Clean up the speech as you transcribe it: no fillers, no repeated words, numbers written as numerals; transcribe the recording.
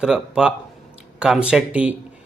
ಪ. ಕಾಮಶೆಟ್ಟಿ.